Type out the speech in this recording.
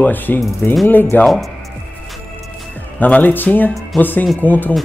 Eu achei bem legal. Na maletinha você encontra um